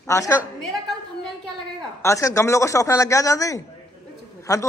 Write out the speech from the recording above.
आजकल मेरा कल थंबनेल क्या लगेगा? आजकल गमलों का शौक ना लग गया ज्यादा ही। हाँ।